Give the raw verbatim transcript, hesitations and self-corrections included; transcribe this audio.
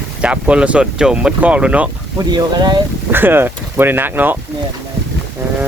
จับคนละส่วนจมมัดคอกแล้วเนาะ ผู้เดียวก็ได้ บ่ได้นักเนาะ แม่นแม่น เอ